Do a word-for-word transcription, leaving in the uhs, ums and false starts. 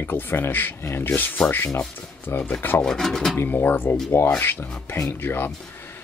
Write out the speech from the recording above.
Finish and just freshen up the, the, the color. It'll be more of a wash than a paint job.